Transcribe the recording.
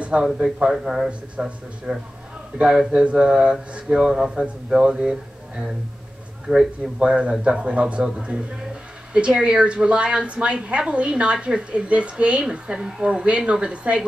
Having a big part in our success this year. The guy with his skill and offensive ability and great team player that definitely helps out the team. The Terriers rely on Smyth heavily, not just in this game, a 7-4 win over the Segwun.